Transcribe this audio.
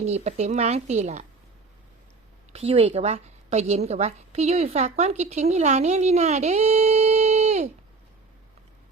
นี่ป้าเต็มวาจั่งซี้ล่ะ พี่ยุ้ยก็ว่า ป้าเย็นก็ว่า พี่ยุ้ยฝากความคิดถึงอีหล่าแหน่ลีน่าเด้อ